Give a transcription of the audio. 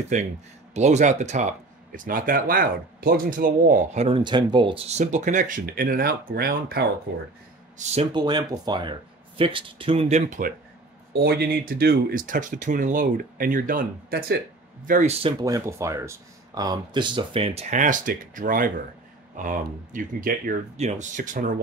Everything blows out the top. It's not that loud. Plugs into the wall, 110 volts. Simple connection, in and out, ground, power cord. Simple amplifier, fixed tuned input. All you need to do is touch the tune and load, and you're done. That's it. Very simple amplifiers. This is a fantastic driver. You can get your, 600